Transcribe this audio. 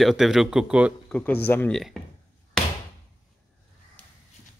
Otevřou kokos za mě.